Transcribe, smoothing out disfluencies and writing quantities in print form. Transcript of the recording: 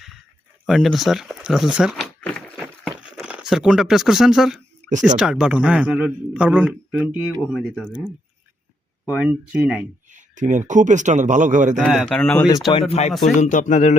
Indian sir, Rasel sir, sir কোনটা press করছেন sir? Start button, হ্যাঁ। আপনার 20 ওহমে দিতে হবে, হ্যাঁ, 0.39। খুব স্ট্যান্ডার্ড, ভালো খাবার। হ্যাঁ, কারণ আমাদের 0.5 পর্যন্ত আপনাদের।